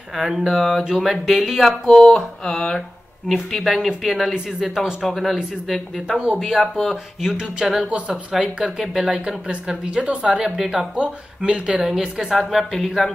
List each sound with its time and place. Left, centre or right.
0.1 s a sound: centre
0.5 s a woman's voice: centre
1.6 s mantra: centre
3.5 s a woman's voice: centre
6.1 s speech: right
6.8 s a woman's voice: centre
9.8 s speech: right
11.8 s a woman's voice: centre
12.4 s a woman's voice: centre